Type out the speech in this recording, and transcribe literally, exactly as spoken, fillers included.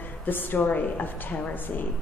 The story of Terezin.